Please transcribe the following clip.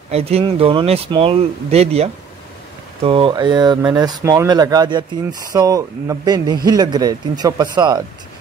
I think दोनों ने small दे दिया, तो मैंने स्मॉल में लगा दिया। 390 नहीं लग रहे, 350।